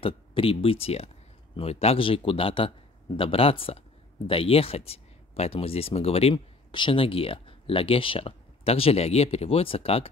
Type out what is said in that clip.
Прибытие, но и также куда-то добраться, доехать. Поэтому здесь мы говорим כשנגיע לגשר. Также להגיע переводится как